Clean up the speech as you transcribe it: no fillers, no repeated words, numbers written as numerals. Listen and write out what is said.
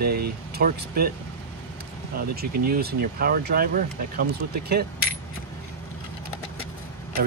A Torx bit that you can use in your PowerDriver that comes with the kit.